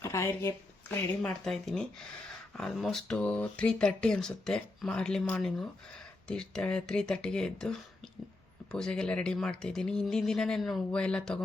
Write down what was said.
ರಾಯರಿಗೆ ರೆಡಿ ಮಾಡ್ತಾಯಿದ್ದೀನಿ. ಆಲ್ಮೋಸ್ಟು 3:30 ಅನಿಸುತ್ತೆ. ಅರ್ಲಿ ಮಾರ್ನಿಂಗು 3:30ಗೆ ಎದ್ದು ಪೂಜೆಗೆಲ್ಲ ರೆಡಿ ಮಾಡ್ತಾಯಿದ್ದೀನಿ. ಹಿಂದಿನ ದಿನವೇ ನಾನು ಹೂವು ಎಲ್ಲ.